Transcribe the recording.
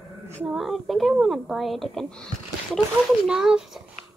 You know what? I think I want to buy it again. I don't have enough.